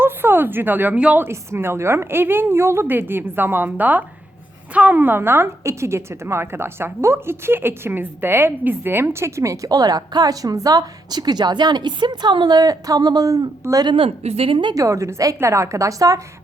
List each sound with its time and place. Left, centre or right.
0.0 s speech: right
1.2 s a woman's voice: right
14.5 s a woman's voice: right
14.8 s a woman's voice: right